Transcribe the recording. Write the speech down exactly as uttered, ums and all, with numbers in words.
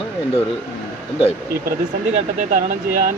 എന്റെ ഒരു എന്റെ അഭിപ്രായം. ഈ പ്രതിസന്ധി ഘട്ടത്തെ തരണം ചെയ്യാൻ.